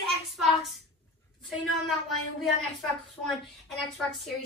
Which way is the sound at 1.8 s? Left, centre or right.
Centre.